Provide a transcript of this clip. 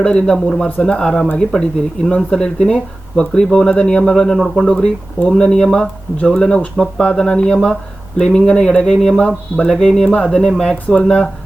2ರಿಂದ 3 ಮಾರ್ಕ್ಸನ್ನು ಆರಾಮಾಗಿ ಪಡಿತೀರಿ. ಇನ್ನೊಂದ್ಸಲ ಹೇಳ್ತೀನಿ, ವಕ್ರೀಭವನದ ನಿಯಮಗಳನ್ನು ನೋಡ್ಕೊಂಡು ಹೋಗ್ರಿ. ಓಮ್ನ ನಿಯಮ, ಜೌಲನ ಉಷ್ಣೋತ್ಪಾದನಾ ನಿಯಮ, ಫ್ಲೆಮಿಂಗನ ಎಡಗೈ ನಿಯಮ, ಬಲಗೈ ನಿಯಮ, ಅದನ್ನೇ ಮ್ಯಾಕ್ಸ್ವೆಲ್ನ.